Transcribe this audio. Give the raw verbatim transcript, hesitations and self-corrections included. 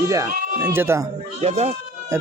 ఇదా? జత. జత.